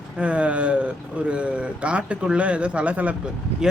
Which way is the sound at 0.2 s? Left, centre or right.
Right.